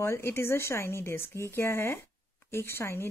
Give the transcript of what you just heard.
It is a shiny disc. ये क्या है? एक शाइनी।